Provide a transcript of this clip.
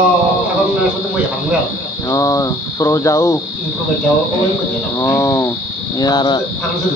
Phagun sot mui habang aro. Oh, Probojja o. Probojja o, o, o. Oh, ye aro. Phagun sot.